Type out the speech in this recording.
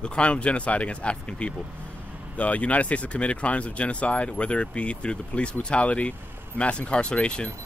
The crime of genocide against African people. The United States has committed crimes of genocide, whether it be through the police brutality, mass incarceration.